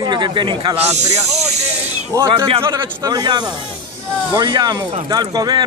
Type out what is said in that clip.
Che viene in Calabria. Vogliamo dal governo.